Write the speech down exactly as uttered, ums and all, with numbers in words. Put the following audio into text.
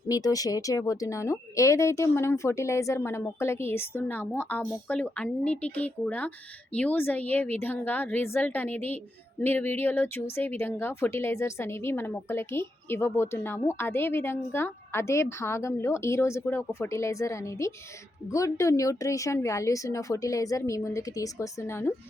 మీతో షేర్ చేయబోతున్నాను. ఏదైతే మనం ఫర్టిలైజర్ మన మొక్కలకి ఇస్తున్నామో ఆ మొక్కలు అన్నిటికీ కూడా యూజ్ అయ్యే విధంగా రిజల్ట్ అనేది మీరు వీడియోలో చూసే విధంగా ఫర్టిలైజర్స్ అనేవి మన మొక్కలకి ఇవ్వబోతున్నాము. అదే విధంగా అదే భాగంలో ఈరోజు కూడా ఒక ఫర్టిలైజర్ అనేది good nutrition values ఉన్న ఫర్టిలైజర్ మీ ముందుకు తీసుకొస్తున్నాను.